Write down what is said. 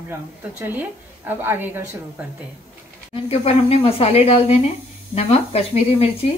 Round. तो चलिए अब आगे का शुरू करते हैं। इनके ऊपर हमने मसाले डाल देने, नमक, कश्मीरी मिर्ची।